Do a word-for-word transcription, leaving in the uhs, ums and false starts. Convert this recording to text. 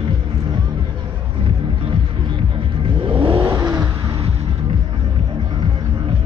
(no speech)